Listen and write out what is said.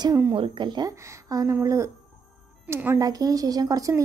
മുറുക്കല്ല്. അത് നമ്മൾ ഉണ്ടാക്കിയതിന് ശേഷം കുറച്ച്.